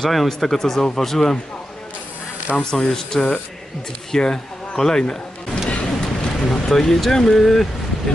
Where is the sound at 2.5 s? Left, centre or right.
Left.